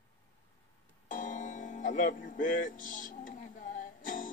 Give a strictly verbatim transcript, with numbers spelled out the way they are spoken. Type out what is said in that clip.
I love you, bitch. Oh my God.